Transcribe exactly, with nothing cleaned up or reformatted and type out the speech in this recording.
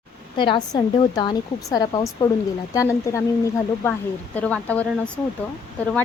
तर आज संडे होता आणि खूप सारा पाऊस पडून गेला. त्यानंतर आम्ही निघालो बाहेर. तर वातावरण असं होतं तर वाट.